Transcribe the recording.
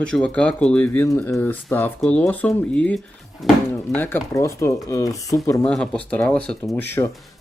Чувака, коли він став колосом, і NECA просто супер-мега постаралася, тому що.